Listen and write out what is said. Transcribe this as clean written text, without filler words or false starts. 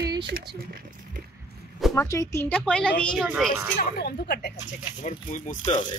এসেছো। মাত্র এই তিনটা কয়লা দিয়েই হবে। আমাকে অন্ধকার দেখাচ্ছে কেন? তোমার মুছতে হবে।